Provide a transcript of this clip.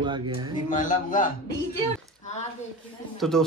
आ गया है। दीपमाला बुआ। तो दोस्तों।